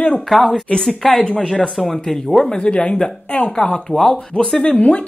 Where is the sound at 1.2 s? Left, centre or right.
Left.